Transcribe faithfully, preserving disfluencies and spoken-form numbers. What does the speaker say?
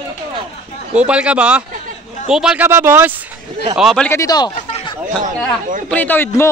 Kupal ka ba? Kupal ka ba, boss? Oh, balik ka dito. Pre, tawid mo.